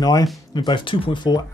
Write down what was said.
in both 2.4